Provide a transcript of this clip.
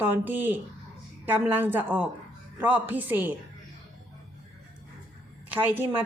ตอนที่ กำลังจะออกรอบพิเศษ ใครที่มา